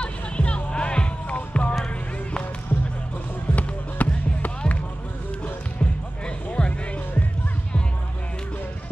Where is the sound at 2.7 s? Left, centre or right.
Left.